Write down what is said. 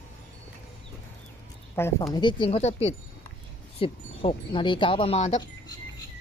ไปฝั่งนี้ที่จริงเขาจะปิด 16 นาฬิกาประมาณสัก